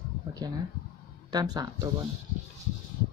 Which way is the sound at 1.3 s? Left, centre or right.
Centre.